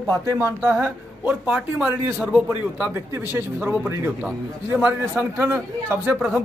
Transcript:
बातें मानता है और पार्टी हमारे लिए सर्वोपरि होता है, व्यक्ति विशेष सर्वोपरि नहीं होता। इसलिए हमारे लिए संगठन सबसे प्रथम।